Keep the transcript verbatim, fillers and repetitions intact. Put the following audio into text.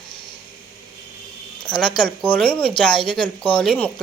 అలా కలుపుకోవాలి, జాయిగా కలుపుకోవాలి ముక్కలు.